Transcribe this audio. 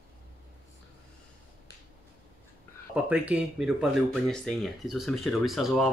Papriky mi dopadly úplně stejně. Ty, co jsem ještě dovysazovával,